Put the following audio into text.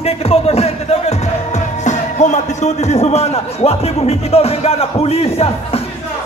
Que toda a gente deve com uma atitude desumana. O artigo 22 engana a polícia.